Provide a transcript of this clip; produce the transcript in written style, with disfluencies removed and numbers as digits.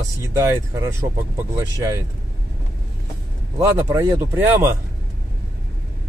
Съедает, хорошо поглощает. Ладно, проеду прямо.